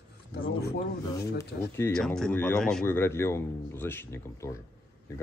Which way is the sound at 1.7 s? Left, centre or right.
Centre.